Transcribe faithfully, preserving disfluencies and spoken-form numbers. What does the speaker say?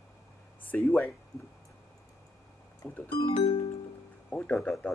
Sĩ quan. Ôi trời trời trời trời. Ôi trời trời trời.